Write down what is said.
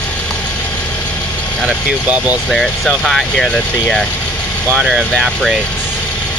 Got a few bubbles there. It's so hot here that the water evaporates.